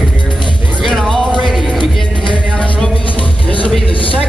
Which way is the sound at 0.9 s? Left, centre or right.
Left.